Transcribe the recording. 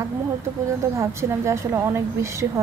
আগ মুহূর্ত পর্যন্ত ভাবছিলাম যে আসলে অনেক বৃষ্টি হয়।